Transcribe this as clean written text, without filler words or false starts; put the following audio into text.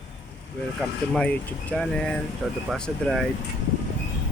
Welcome to my YouTube channel, Todo Pasa Drive.